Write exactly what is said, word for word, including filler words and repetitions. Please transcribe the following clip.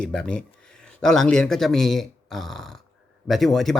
แบบนี้ แล้วหลังเหรียญก็จะมี แบบที่ผมอธิบาย